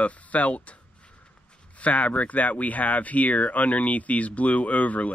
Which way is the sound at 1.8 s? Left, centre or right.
Left.